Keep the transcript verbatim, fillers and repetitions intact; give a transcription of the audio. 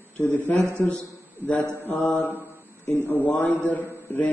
to the factors that are in a wider range.